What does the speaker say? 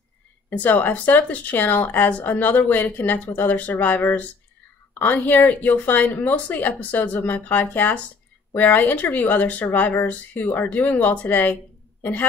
And so I've set up this channel as another way to connect with other survivors. On here, you'll find mostly episodes of my podcast where I interview other survivors who are doing well today and have